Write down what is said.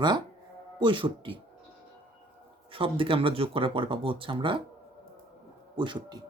65। সব দিকে আমরা যোগ করার পরে পাবো হচ্ছে আমরা 65।